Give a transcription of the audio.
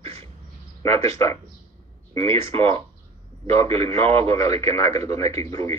Znate šta, mi smo dobili mnogo velike nagrade od nekih drugih.